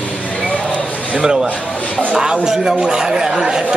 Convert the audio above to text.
نمره واحد. عاوزين أول حاجة يعملوا حتة.